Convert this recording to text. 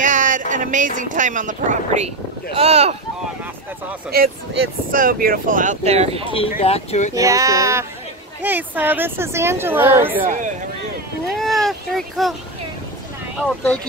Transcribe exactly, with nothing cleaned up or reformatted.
Had an amazing time on the property. Yes. Oh, Oh, I'm awesome. That's awesome. It's it's so beautiful out there. There's a key back to it. And Yeah. Okay, so this is Angelo's. Good. How are you? Yeah, very cool. Oh, thank you.